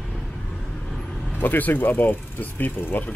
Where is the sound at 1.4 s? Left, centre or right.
Left.